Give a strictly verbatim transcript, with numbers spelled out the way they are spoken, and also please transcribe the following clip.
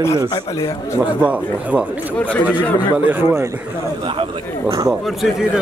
الناس مرحبا مرحبا مرحبا الاخوان، مرحبا.